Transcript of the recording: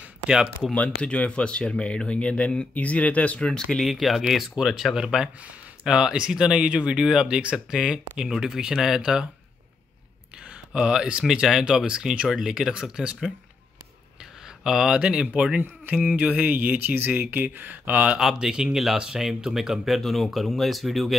कि आपको मंथ जो है फर्स्ट ईयर में ऐड होंगे। Then easy रहता है स्टूडेंट्स के लिए कि आगे स्कोर अच्छा कर पाएँ। इसी तरह ये जो वीडियो है आप देख सकते हैं, ये नोटिफिकेशन आया था, इसमें चाहें तो आप स्क्रीनशॉट लेके रख सकते हैं student. Then important thing जो है ये चीज़ है कि आप देखेंगे लास्ट टाइम, तो मैं कंपेयर दोनों करूँगा इस वीडियो के।